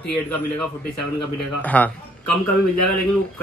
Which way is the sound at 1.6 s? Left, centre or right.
Centre.